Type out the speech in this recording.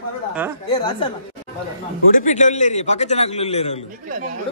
ಉಡುಪಿ ಉಲ್ಲೇರಿ ಪಕ್ಕ ಚೆನ್ನಾಗಿ ಉಲ್ಲೇರಿ.